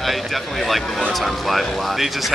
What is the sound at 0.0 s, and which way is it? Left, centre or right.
Speech, centre.